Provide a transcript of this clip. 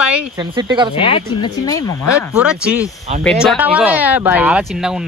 చిన్న సిట్టి కదా, చిన్న చిన్న మామ. పూరా పెద్ద చాలా చిన్నగా.